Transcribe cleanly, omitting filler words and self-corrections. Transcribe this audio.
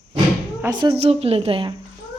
असंच झोपलं तया.